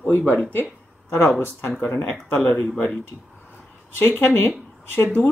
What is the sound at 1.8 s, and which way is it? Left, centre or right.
Speech, left.